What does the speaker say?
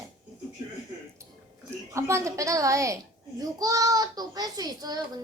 아빠한테 빼달라 해. 이것도 뺄 수 있어요. 근데.